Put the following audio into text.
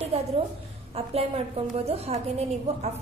ಹೇಗಾದರೂ ಅಪ್ಲೈ ಮಾಡ್ಕೊಬೋದು. ಹಾಗೆಯೇ ನೀವು.